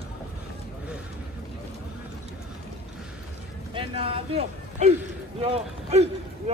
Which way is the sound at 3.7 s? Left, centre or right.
Centre.